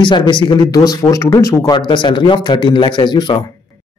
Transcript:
These are basically those 4 students who got the salary of 13 lakhs as you saw.